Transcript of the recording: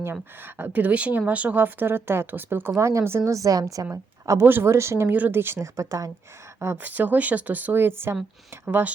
Підвищенням вашого авторитету, спілкуванням з іноземцями або ж вирішенням юридичних питань, всього, що стосується вашого.